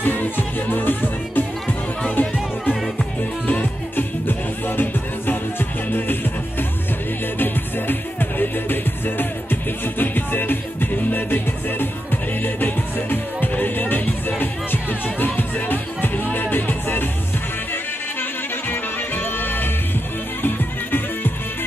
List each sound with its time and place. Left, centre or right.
0.0 s music: left
7.3 s music: left
18.7 s music: left